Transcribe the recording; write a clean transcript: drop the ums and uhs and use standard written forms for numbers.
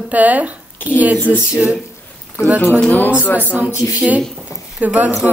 Père, qui êtes aux cieux, que votre nom soit sanctifié, que votre